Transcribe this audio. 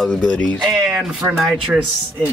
The goodies. And for nitrous, it